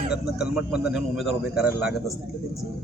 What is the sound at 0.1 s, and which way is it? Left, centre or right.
A man's voice, centre.